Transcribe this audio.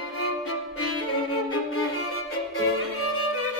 (no speech)